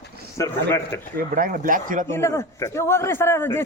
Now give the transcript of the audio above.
Sir, ಬಿಡ್ಬೇಡ sir. ಏ, ಬಿಡಂಗಿಲ್ಲ, black ಚೀಲ. ಇಲ್ಲ, ಹೋಗ್ರಿ ಸರ್.